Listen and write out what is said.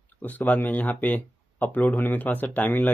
उसके बाद में यहाँ पे अपलोड होने में थोड़ा सा टाइमिंग।